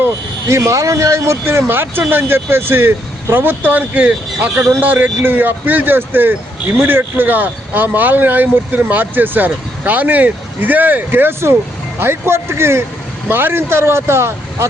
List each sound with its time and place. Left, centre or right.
0.0 s speech: right
1.5 s speech: right